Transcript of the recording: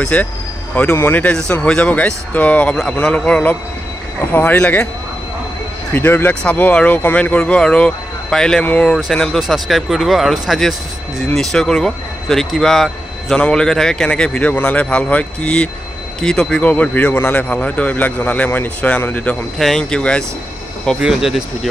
হৈছে, হয়তো মনিটাইজেশ্যন হৈ যাব গাইজ। তো আপোনালোকৰ অলপ সঁহাৰি লাগে, ভিডিঅ'বিলাক চাব আৰু কমেণ্ট কৰিব আৰু পাৰিলে মোৰ চেনেলটো ছাবস্ক্ৰাইব কৰি দিব আৰু ছাজেষ্ট নিশ্চয় কৰিব যদি কিবা জনাবলগীয়া থাকে, কেনেকৈ ভিডিঅ' বনালে ভাল হয়, কি কি টপিকৰ ওপৰত ভিডিঅ' বনালে ভাল হয়। তো এইবিলাক জনালে মই নিশ্চয় আনন্দিত হ'ম। Thank you guys, hope you enjoy this video.